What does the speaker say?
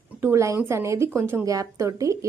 2 lines అనేది కొంచెం gap తోటి.